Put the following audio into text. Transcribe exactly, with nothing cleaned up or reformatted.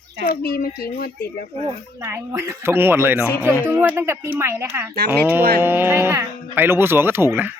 โชคดีมากี่งวดติดแล้ว โอ้ คะ หลายงวด ทุกงวดเลยเนาะ ถูกทุกงวดตั้งแต่ปีใหม่เลยค่ะ นับไม่ถ้วน ใช่ค่ะ ไปหลวงปู่สวงก็ถูกนะ